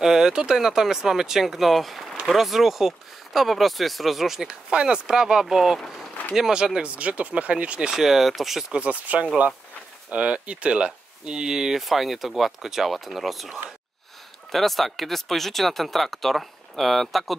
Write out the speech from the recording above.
Tutaj natomiast mamy cięgno rozruchu. To po prostu jest rozrusznik. Fajna sprawa, bo nie ma żadnych zgrzytów, mechanicznie się to wszystko zasprzęgla i tyle. I fajnie to gładko działa ten rozruch. Teraz tak, kiedy spojrzycie na ten traktor, tak od